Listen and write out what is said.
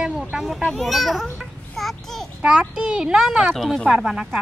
মোটা মোটা বড় বড় কাটি। না না, তুমি পারবা না।